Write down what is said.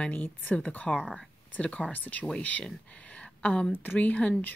Money to the car situation.